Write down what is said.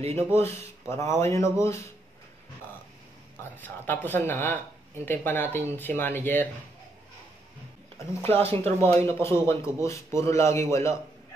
Dali na, boss. Parang awa niyo na, boss. Sa katapusan na nga. Hintayin pa natin si manager. Anong klaseng trabaho yung napasukan ko, boss? Puro lagi wala.